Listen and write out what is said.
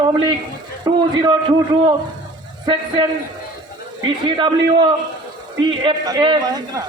/2022 section BCW PFA।